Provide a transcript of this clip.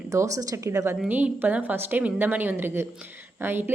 தோசை சட்டியில் பண்ணி இப்போ தான் ஃபஸ்ட் டைம் இந்த மாதிரி வந்திருக்கு. நான் இட்லி.